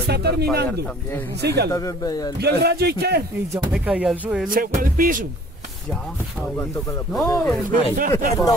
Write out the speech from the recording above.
Está terminando. Sígalo. ¿Vio el rayo y qué? Y yo me caí al suelo. Se fue al piso. Ya. No,